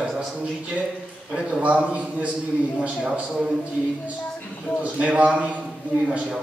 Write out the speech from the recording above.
Zaslúžite, preto vám ich dnes, milí naši absolventi, preto sme vám ich, milí naši